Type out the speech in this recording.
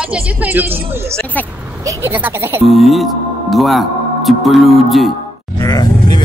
Есть два типа людей.